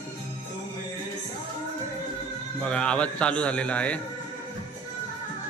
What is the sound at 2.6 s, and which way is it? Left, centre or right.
Speech, centre.